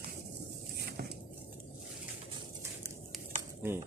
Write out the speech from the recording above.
นี่